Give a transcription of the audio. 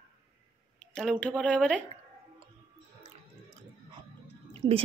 তাহলে উঠে পড়ো এবারে।